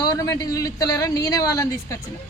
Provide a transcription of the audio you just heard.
Government ఇల్లు ఇస్తలేరని నేనే వాళ్ళని తీసుకొచ్చిన.